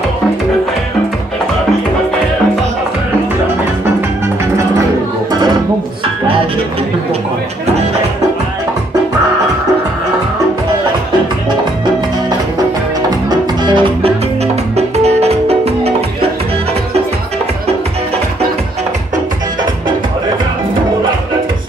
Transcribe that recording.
Elgobiernomusical.com.